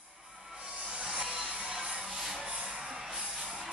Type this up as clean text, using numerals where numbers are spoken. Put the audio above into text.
(no speech)